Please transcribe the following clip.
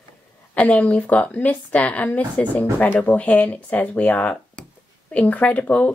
And then we've got Mr. and Mrs. Incredible here, and it says we are incredible.